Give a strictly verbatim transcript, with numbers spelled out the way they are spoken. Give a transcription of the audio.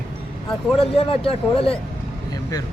ఆ కోడలు చేయబట్టి ఆ కోడలే. ఏం పేరు?